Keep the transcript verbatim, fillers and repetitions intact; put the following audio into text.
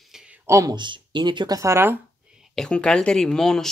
Όμως είναι πιο καθαρά, έχουν καλύτερη μόνωση.